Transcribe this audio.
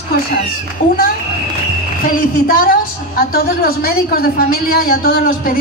Cosas. Una, felicitaros a todos los médicos de familia y a todos los pediatras.